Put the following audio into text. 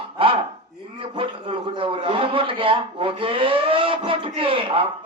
ఆ, ఎన్ని పూటలు అనుకుంటావురా? ఎన్ని పూటలకే? ఒకే పూటకి.